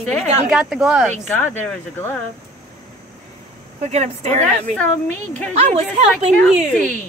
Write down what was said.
He got the gloves. Thank God there was a glove. Look at him staring at me. So mean, 'cause I was helping you.